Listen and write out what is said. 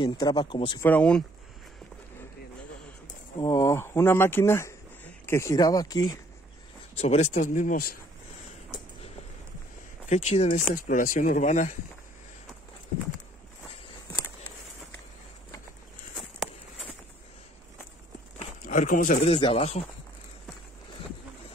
Entraba como si fuera una máquina que giraba aquí sobre estos mismos. Qué chido en esta exploración urbana. A ver cómo se ve desde abajo.